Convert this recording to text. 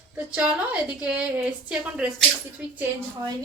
তো চলো এদিকে এসছি, এখন ড্রেস ফ্রেস কিছুই চেঞ্জ হয়নি।